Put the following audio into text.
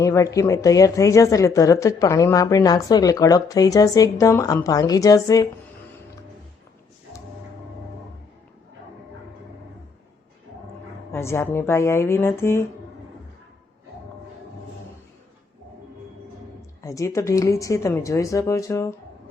એ વાટકીમાં તૈયાર થઈ જશે એટલે તરત જ પાણીમાં આપણે નાખશો એટલે કડક થઈ જશે, એકદમ આમ ભાંગી જશે. હજી આપની પાઈ આવી નથી, હજી તો ઢીલી છે, તમે જોઈ શકો છો.